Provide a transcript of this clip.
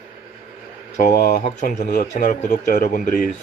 저와 학촌 전도사 채널 구독자 여러분들이.